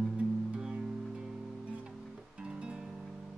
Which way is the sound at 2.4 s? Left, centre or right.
Centre.